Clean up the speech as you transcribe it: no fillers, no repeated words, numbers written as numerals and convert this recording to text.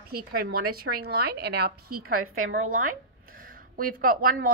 PICO monitoring line and our PICO femoral line. We've got one more.